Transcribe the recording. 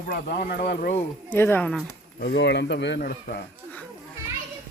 ఇప్పుడు ఆ దోమ నడవాలి రో. ఏదో అవునా? అగో వాళ్ళంతా వే నడుస్తా.